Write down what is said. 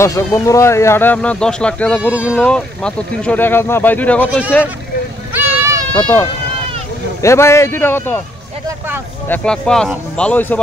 দর্শক বন্ধুরা, এই হাটে আপনার 10 লাখ টাকা গরু কিনলো মাত্র 300 টাকা। না ভাই, দুইটা কত হয়েছে? কত? এ ভাই, এই দুইটা কত? 1 লাখ 5। 1 লাখ 5। ভালো হয়েছে।